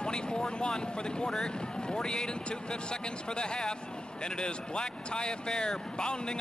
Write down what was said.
24-1 for the quarter, 48 and 2/5 seconds for the half, and it is Black Tie Affair bounding.